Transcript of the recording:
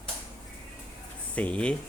สี